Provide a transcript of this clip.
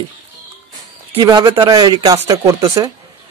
কিভাবে তারা এই কাজটা করতেছে।